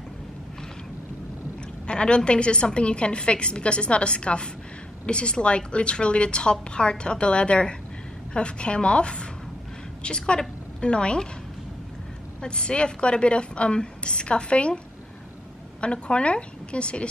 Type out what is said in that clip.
And I don't think this is something you can fix because it's not a scuff. This is like literally the top part of the leather have came off, which is quite annoying. Let's see, I've got a bit of scuffing on the corner. You can see this.